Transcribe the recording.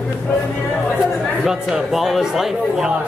He's about to ball his life, you know what I'm